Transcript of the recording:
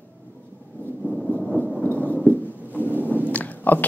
Ok.